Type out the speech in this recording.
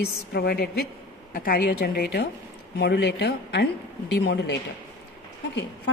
Is provided with a carrier generator, modulator and demodulator. Okay.